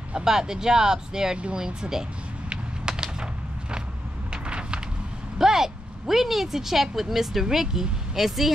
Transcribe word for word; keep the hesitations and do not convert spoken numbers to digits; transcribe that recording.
about the jobs they are doing today. But we need to check with Mister Ricky and see